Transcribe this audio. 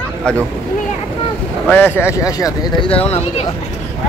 आ जाओ। ऐसे ऐसे ऐसे आते हैं, इधर इधर आओ ना मुझे।